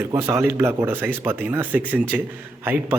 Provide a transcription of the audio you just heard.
இருக்கும். Solid பிளாக்கோட size பார்த்தீங்கன்னா 6 inch, height.